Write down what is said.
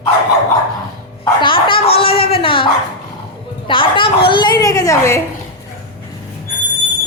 Tata বলা যাবে না, টাটা বললেই রেগে যাবে।